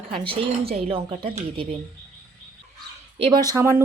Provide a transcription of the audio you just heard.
খান সেই অনুযায়ী লঙ্কাটা দিয়ে দেবেন। এবার সামান্য।